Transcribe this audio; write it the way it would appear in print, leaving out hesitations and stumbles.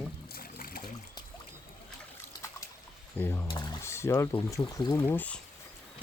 이야, 씨알도 엄청 크고 뭐. 씨.